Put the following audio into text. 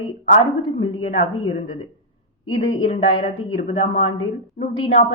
60 மில்லியனாக இருந்தது. இது 2020ஆம் ஆண்டில் 140.